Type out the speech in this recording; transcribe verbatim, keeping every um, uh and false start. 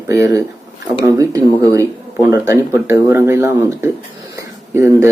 பெயர், அப்புறம் வீட்டின் முகவரி போன்ற தனிப்பட்ட விவரங்களெல்லாம் வந்துட்டு இது இந்த.